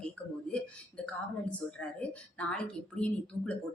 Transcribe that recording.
கேட்கும்போது இந்த காவலாளி சொல்கிறாரு, நாளைக்கு எப்படியும் நீ தூக்கில் போட்டு.